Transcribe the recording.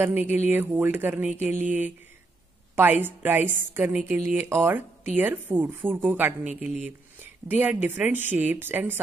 करने के लिए, होल्ड करने के लिए, पाई राइस करने के लिए और tier food, food को काटने के लिए। They are different shapes and.